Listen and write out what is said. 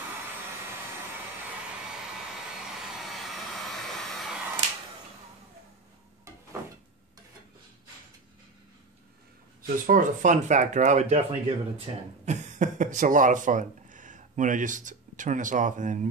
So as far as a fun factor, I would definitely give it a 10. It's a lot of fun. I'm going to just turn this off and then